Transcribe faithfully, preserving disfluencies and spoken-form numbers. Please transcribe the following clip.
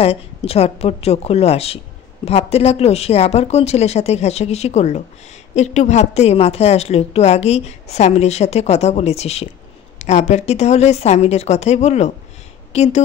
ঝটপট চোখ খুলল আরশি। ভাবতে লাগলো সে আবার কোন ছেলের সাথে ঘেঁষাঘেঁষি করলো। একটু ভাবতেই মাথায় আসলো একটু আগেই সামিরের সাথে কথা বলেছে সে। আবরার কি তাহলে সামিরের কথাই বলল? কিন্তু।